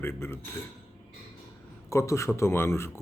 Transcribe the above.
বিরুদ্ধে। কত শত মানুষ।